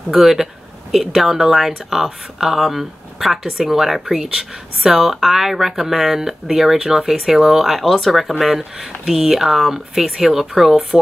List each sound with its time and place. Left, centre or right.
0.1 s speech: centre